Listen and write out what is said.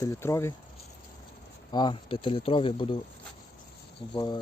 Літрові, а 5-літрові буду в.